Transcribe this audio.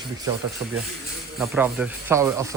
By chciał tak sobie naprawdę cały asortyment.